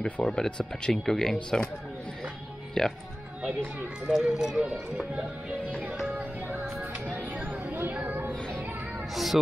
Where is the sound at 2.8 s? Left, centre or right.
Centre.